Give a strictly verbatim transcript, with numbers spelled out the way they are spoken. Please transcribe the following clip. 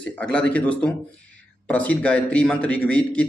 अगला देखिए दोस्तों, प्रसिद्ध गायत्री मंत्र ऋग्वेद की।